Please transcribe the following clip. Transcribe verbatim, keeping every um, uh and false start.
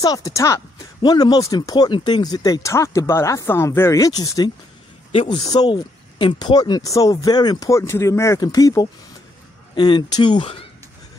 Off the top, one of the most important things that they talked about, I found very interesting. It was so important, so very important to the American people and to